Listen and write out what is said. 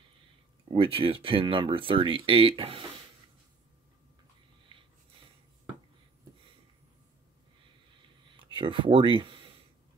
which is pin number 38. So 40.